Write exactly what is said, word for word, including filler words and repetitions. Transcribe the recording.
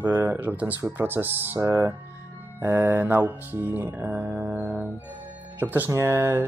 Żeby ten swój proces e, e, nauki, e, żeby też nie,